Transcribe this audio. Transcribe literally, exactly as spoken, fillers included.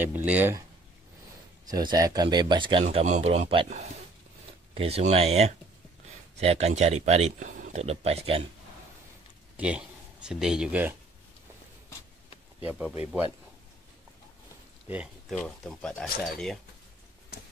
Bela. So saya akan bebaskan kamu berempat ke sungai ya. Saya akan cari parit untuk lepaskan. Okey, sedih juga. Tapi apa boleh buat. Okey, itu tempat asal dia.